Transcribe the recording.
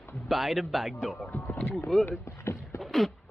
By the back door.